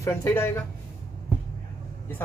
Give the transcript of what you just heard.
Front side आएगा। ये।